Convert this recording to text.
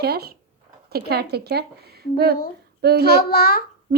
Teker teker. Bu Böyle tava.